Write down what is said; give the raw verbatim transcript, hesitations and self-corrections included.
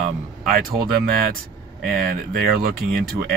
Um, I told them that, and they are looking into